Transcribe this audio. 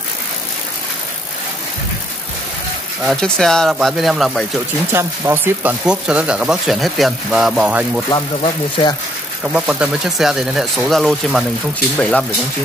Chiếc xe bán bên em là 7.900.000, bao ship toàn quốc cho tất cả các bác chuyển hết tiền và bảo hành 1 năm cho các bác mua xe. Các bác quan tâm đến chiếc xe thì liên hệ số Zalo trên màn hình 0975 709.